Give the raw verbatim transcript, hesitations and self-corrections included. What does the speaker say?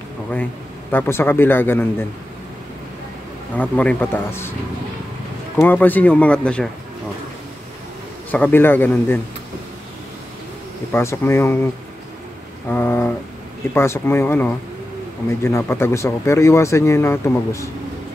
Okay. Tapos sa kabila, ganun din. Angat mo rin pataas. Kung mapapansin nyo, umangat na siya. Oh. Sa kabila, ganun din. Ipasok mo yung uh, ipasok mo yung ano, oh, medyo napatagos ako, pero iwasan nyo na tumagos.